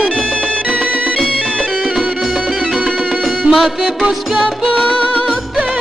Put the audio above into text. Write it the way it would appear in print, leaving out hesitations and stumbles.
Μάθε πως κάποτε.